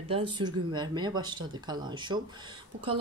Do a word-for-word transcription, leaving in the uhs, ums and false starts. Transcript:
Sürgün vermeye başladı kalanşom. Bu kalan